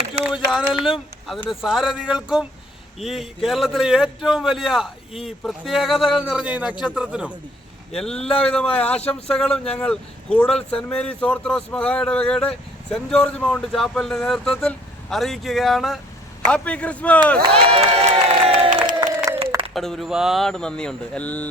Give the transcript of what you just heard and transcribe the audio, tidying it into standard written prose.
YouTube ചാനലിനും അതിന്റെ സാരഥികൾക്കും ഈ കേരളത്തിലെ ഏറ്റവും വലിയ ഈ പ്രത്യേകതകൾ നിറഞ്ഞ ഈ നക്ഷത്രത്തിനും എല്ലാവിധമായ ആശംസകളും ഞങ്ങൾ കൂടൽ saint Mary's orthodox മഹായിടവകയുടെ saint George mount ചാപ്പലിന്റെ നേതൃത്വത്തിൽ അറിയിക്കുകയാണ്. Happy Christmas! ഒരുപാട് നന്ദിയുണ്ട്.